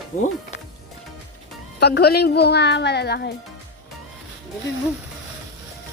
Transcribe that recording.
Oh, Pag huling bunga, malalaki. Galing mo.